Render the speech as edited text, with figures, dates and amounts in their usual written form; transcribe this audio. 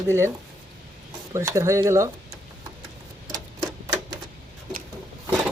দিলেন, পরিষ্কার হয়ে গেল।